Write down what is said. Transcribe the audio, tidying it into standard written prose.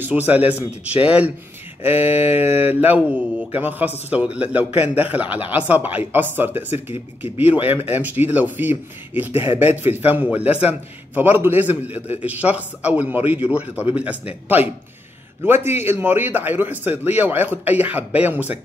سوسة لازم تتشال. لو كمان خاصة السوسه لو كان دخل على عصب هيأثر تأثير كبير وهيعمل آلام شديدة، لو في التهابات في الفم واللثه، فبرضه لازم الشخص أو المريض يروح لطبيب الأسنان. طيب دلوقتي المريض هيروح الصيدلية وهياخد اي حبايه مسكنه.